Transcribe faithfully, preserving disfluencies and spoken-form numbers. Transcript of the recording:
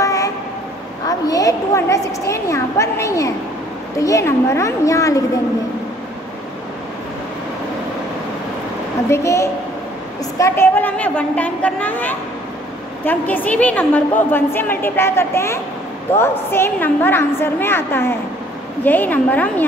है। अब ये two hundred sixteen यहाँ पर नहीं है तो ये नंबर हम यहाँ लिख देंगे। अब देखिए इसका टेबल हमें वन टाइम करना है। जब हम किसी भी नंबर को वन से मल्टीप्लाई करते हैं तो same number answer में आता है, यही नंबर हम यहाँ।